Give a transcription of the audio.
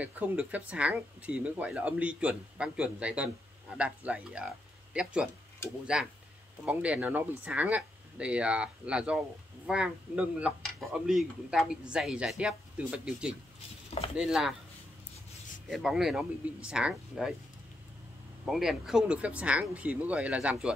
Không được phép sáng thì mới gọi là âm ly chuẩn, vang chuẩn, dày tần, đạt giải tép chuẩn của bộ dàn. Bóng đèn là nó bị sáng á, để là do vang nâng lọc của âm ly của chúng ta bị dày giải tép từ mạch điều chỉnh, nên là cái bóng này nó bị sáng. Đấy, bóng đèn không được phép sáng thì mới gọi là dàn chuẩn.